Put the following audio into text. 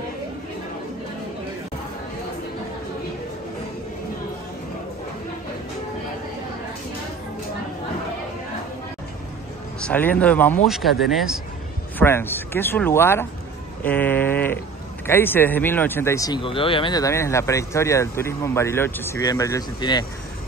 Saliendo de Mamuschka tenés Friends, que es un lugar que ahí dice desde 1985, que obviamente también es la prehistoria del turismo en Bariloche. Si bien Bariloche tiene